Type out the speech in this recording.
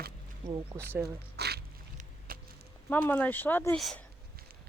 Бо укусили. Мама знайшла десь.